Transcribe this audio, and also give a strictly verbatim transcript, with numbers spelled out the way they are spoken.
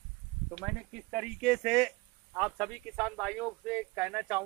तो मैंने किस तरीके से आप सभी किसान भाइयों से कहना चाहूँ।